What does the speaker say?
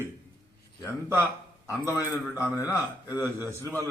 ఎంత అందమైనటువంటి ఆమెనైనా ఏదో సినిమాలో.